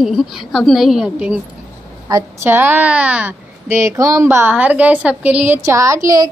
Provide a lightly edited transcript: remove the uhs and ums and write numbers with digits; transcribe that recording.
अब नहीं हटेंगे। अच्छा देखो हम बाहर गए सबके लिए चाट ले।